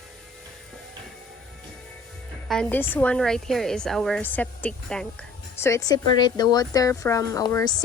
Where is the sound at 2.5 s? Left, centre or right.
Centre.